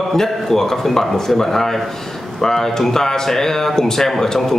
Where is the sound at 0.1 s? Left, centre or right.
Centre.